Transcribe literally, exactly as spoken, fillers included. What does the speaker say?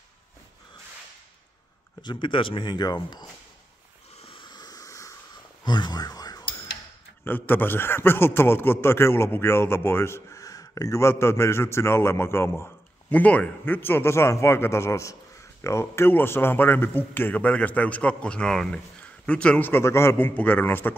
Ei sen pitäisi mihinkään ampua. Voi voi voi voi. Näyttääpä se pelottavalta, kun ottaa keulapukin alta pois. Enkö välttämättä menisi nyt sinne alle makaamaan. Mut noin, nyt se on tasan vaakatasos. Ja keulassa vähän parempi pukki, eikä pelkästään yksi kakkosena, niin nyt sen uskaltaa kahdella pumppukerralla nostaa.